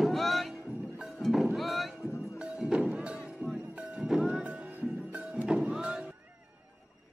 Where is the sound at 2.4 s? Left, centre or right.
Centre.